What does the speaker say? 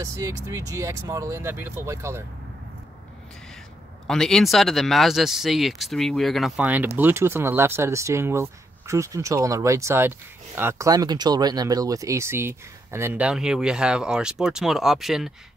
The CX-3 GX model in that beautiful white color. On the inside of the Mazda CX-3, we are going to find Bluetooth on the left side of the steering wheel, cruise control on the right side, climate control right in the middle with AC, and then down here we have our sports mode option.